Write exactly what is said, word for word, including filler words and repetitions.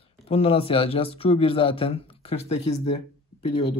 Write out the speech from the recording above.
Bunu da nasıl yazacağız? Q bir zaten kırk sekizdi, biliyorduk.